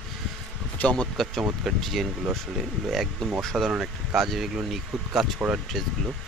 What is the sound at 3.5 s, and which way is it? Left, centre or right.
Speech, centre.